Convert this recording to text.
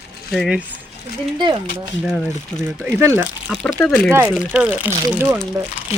ഇതിന്റെ ഉണ്ട്. ഇതാണ് എടുത്തത് കേട്ടോ. ഇതല്ല, അപ്പുറത്തേതല്ലേ എടുത്തത്? ഇതും ഉണ്ട്.